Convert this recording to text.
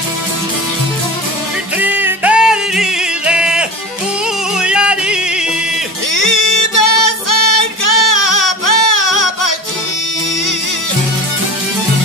Tri beri dhe bujari. I besojnë ka baba.